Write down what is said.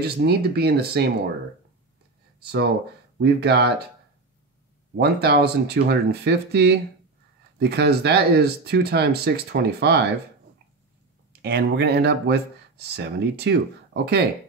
Just need to be in the same order. So we've got 1,250, because that is 2 times 625, and we're going to end up with 72. Okay,